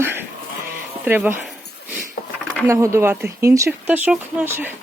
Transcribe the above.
Треба нагодувати інших пташок наших.